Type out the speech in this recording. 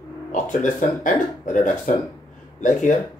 Oxidation and reduction. Like here,